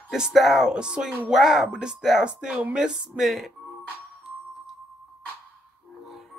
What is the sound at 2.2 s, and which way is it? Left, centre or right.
Music, right.